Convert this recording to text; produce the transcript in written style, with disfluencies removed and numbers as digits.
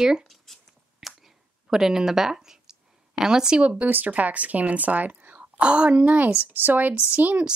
Here, put it in the back. And let's see what booster packs came inside. Oh, nice. So I'd seen